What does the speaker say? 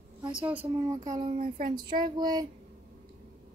I saw someone walk out of my friend's driveway.